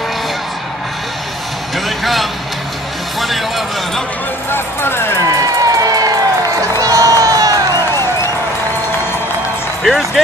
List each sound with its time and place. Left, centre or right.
1.9 s speech: centre
4.5 s speech: left
5.4 s crowd: right
9.8 s speech: centre